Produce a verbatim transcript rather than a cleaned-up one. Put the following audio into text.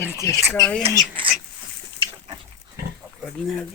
Притискаємо. Одне.